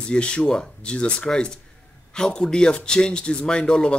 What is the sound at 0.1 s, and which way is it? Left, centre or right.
Speech, centre.